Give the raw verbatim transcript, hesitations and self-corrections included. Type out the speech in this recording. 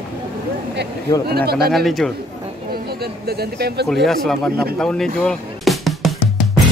Jul, kenang-kenangan nih, Jul. Udah ganti pampers. Kuliah selama enam tahun nih, Jul.